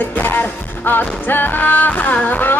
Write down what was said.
Get all the time.